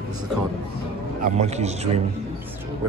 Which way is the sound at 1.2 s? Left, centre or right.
Right.